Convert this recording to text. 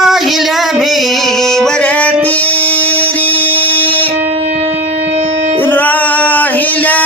राहिल्या भीवर तीरी, राहिल्या.